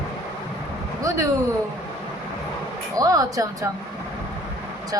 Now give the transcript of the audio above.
গুদু, ও chamcham.